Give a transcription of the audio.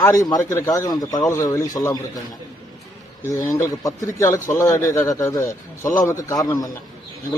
யாரையும் மறைக்கிறதுக்காக இந்த தகவலை வெளியே சொல்லாமல் இருக்காங்க. இது எங்களுக்கு பத்திரிகையாளருக்கு சொல்ல வேண்டிய இது சொல்லாம இருக்க காரணம் என்ன?